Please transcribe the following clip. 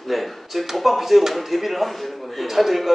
네. 제 먹방 BJ가 오늘 데뷔를 하면 되는 거네요. 네. 잘 될까요?